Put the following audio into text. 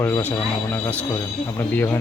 পরের বাসায় রান্না বান্না কাজ করেন। আপনার বিয়ে হয়?